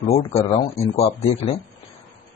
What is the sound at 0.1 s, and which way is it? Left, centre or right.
Speech, left.